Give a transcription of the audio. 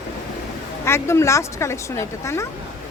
একদম last collection এটা, তাই না?